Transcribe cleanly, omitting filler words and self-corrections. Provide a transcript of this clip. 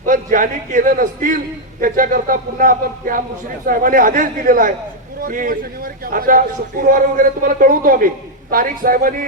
पण ज्यांनी केलं नसतील त्याच्याकरता पुन्हा आपण त्या मुश्रीफ साहेबांनी आदेश दिलेला आहे की आता शुक्रवार वगैरे तुम्हाला कळवतो आम्ही तारीख साहेबांनी.